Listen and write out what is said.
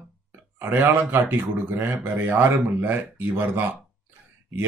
அடையாளம் காட்டி கொடுக்கிறேன், வேற யாரும் இல்லை, இவர்தான்.